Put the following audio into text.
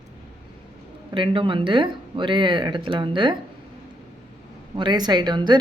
ரெண்டும் வந்து ஒரே இடத்துல வந்து ஒரே சைடு வந்து.